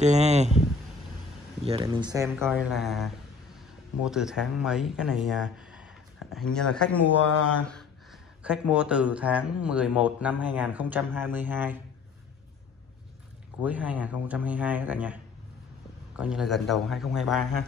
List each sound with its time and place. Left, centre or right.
0.0 s speech: right
1.7 s speech: centre
7.2 s speech: left
7.6 s speech: centre
13.6 s speech: centre
16.2 s speech: centre